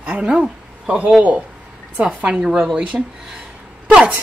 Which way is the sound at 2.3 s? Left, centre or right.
Centre.